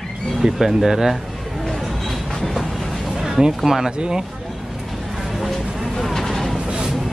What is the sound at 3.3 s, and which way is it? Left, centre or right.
Speech, centre.